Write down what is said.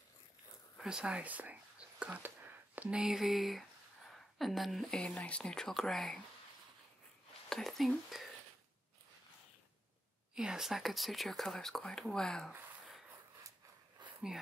Precisely. So we've got the navy and then a nice neutral gray. I think, yes, that could suit your colors quite well.